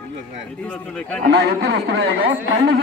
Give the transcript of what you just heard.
అన్న ఎద్దులు వస్తున్నాయి. కళ్ళు.